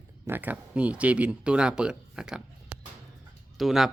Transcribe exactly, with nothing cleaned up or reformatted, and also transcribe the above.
นะครับนี่ J-Bin ตู้หน้าเปิดนะครับ ตู้หน้า